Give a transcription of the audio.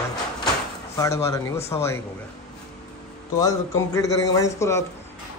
12:30 नहीं, वो 1:15 हो गया। तो आज कंप्लीट करेंगे भाई इसको रात को।